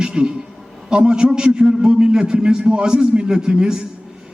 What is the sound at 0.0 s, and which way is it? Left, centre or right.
A man's voice, right.